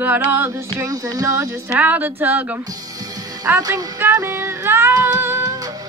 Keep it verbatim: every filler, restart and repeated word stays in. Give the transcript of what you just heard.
Got all the strings and know just how to tug 'em. I think I'm in love.